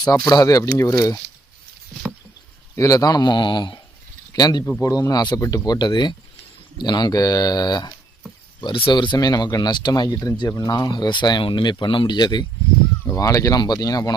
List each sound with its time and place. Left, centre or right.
0.0 s speech: left
2.7 s speech: left
4.4 s speech: left
8.6 s speech: left
13.1 s speech: left